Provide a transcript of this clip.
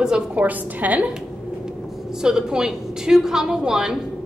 Is of course 10. So the point 2 comma 1